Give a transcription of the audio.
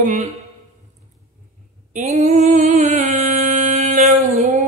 إنه.